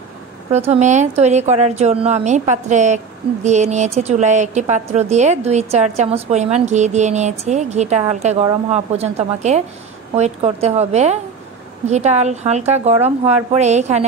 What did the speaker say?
প্রথমে তৈরি করার জন্য আমি পাত্রে দিয়ে নিয়েছি, চুলায় একটি পাত্র দিয়ে 2-4 চামচ পরিমাণ ঘি দিয়ে নিয়েছি। ঘিটা হালকা গরম হওয়া পর্যন্ত আমাকে ওয়েট করতে হবে। ঘিটা হালকা গরম হওয়ার পরে এখানে